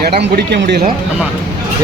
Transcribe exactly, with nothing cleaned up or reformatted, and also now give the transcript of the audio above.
இடம் பிடிக்க முடியல. ஆமாம்.